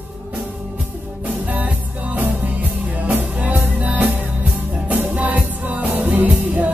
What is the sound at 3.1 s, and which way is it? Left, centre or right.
Music, right.